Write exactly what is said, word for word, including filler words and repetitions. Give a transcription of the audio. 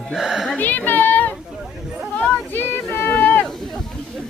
Chodzimy! Chodzimy!